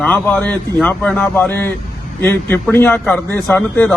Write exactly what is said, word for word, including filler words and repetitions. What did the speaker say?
بارے، دھیاں بھیناں بارے ایہہ ٹپنیاں کردے سن تے۔